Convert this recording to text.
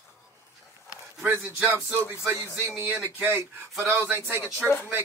Prison jumpsuit before you see me in the cape. For those ain't taking trips, we make.